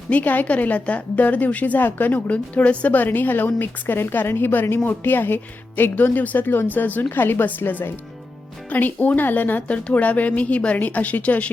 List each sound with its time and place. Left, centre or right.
0.1 s a woman's voice: left